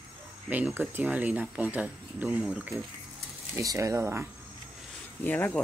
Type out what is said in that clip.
Bem no cantinho ali na ponta do muro, que eu deixo ela lá. E ela gosta.